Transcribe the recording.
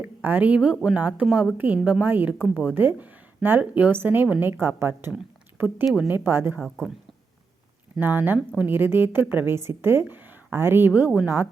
அறிவு உன் ஆத்துமாவுக்கு இன்பமாய் இருக்கும்போது நல் யோசனை உன்னை காப்பாற்றும், புத்தி உன்னை பாதுகாக்கும். ஞானம் உன் இருதயத்தில் பிரவேசித்து அறிவு உன்.